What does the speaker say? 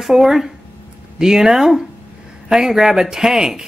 For? Do you know? I can grab a tank.